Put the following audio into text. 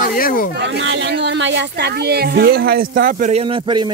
Viejo. Mamá, la Norma ya está vieja. Vieja está, pero ella no experimenta.